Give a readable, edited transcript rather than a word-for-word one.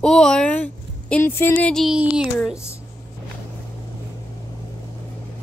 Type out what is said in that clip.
Or infinity years.